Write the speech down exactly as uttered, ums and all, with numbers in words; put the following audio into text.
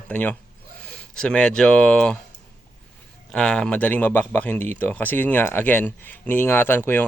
Ito nyo. So medyo uh, madaling mabakbak yun dito. Kasi yun nga, again, iniingatan ko yung